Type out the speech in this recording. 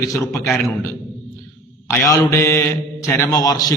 ചെറുപ്പക്കാരനുണ്ട്. അയാളുടെ ചരമവാർഷിക.